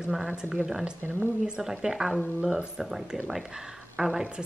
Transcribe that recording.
Mind to be able to understand a movie and stuff like that. I love stuff like that. Like, I like to